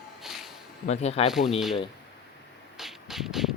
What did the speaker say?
มันคล้ายๆพวกนี้เลย